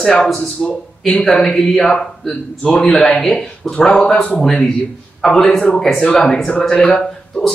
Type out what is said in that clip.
से आप उसको इन करने के लिए आप जोर नहीं लगाएंगे, वो थोड़ा होता है उसको होने दीजिए। अब बोलेंगे सर वो कैसे होगा, हमें कैसे पता चलेगा? तो उस